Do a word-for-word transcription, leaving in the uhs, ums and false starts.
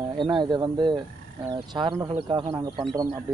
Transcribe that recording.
ஏன்னா இதை வந்து சாரணர்களுக்காக நாங்கள் பண்ணுறோம் அப்படி.